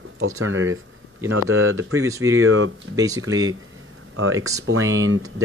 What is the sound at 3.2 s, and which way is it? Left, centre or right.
Speech, right.